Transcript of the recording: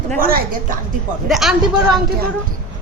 পরাই দে, আংটি পরো। আংটি পরো, আংটি পরো।